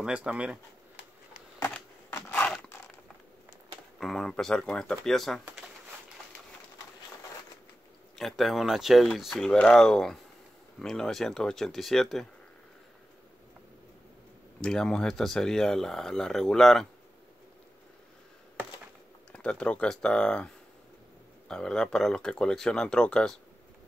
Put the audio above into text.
Con esta, miren. Vamos a empezar con esta pieza. Esta es una Chevy Silverado 1987. Digamos, esta sería la regular. Esta troca está, la verdad, para los que coleccionan trocas,